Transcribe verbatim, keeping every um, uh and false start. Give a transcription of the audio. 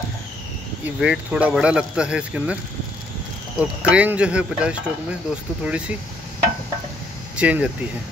ये वेट थोड़ा बड़ा लगता है इसके अंदर। और क्रेंक जो है पचास स्ट्रोक में दोस्तों थोड़ी सी चेंज आती है।